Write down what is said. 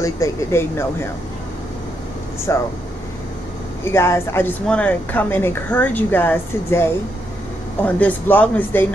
Think that they know him. So, you guys, I just want to come and encourage you guys today on this Vlogmas day.